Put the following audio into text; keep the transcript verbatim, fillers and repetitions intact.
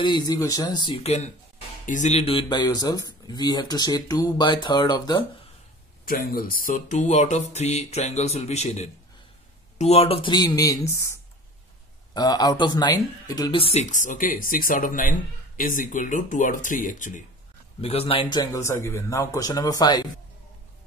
Very easy questions, you can easily do it by yourself. We have to shade two by third of the triangles. So two out of three triangles will be shaded. two out of three means uh, out of nine it will be six. Okay, six out of nine is equal to two out of three actually, because nine triangles are given. Now question number five.